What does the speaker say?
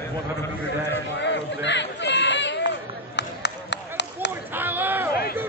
100 meter dash mile event. Tyler!